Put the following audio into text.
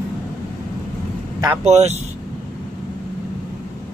Tapos,